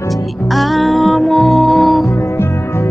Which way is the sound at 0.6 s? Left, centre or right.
Centre.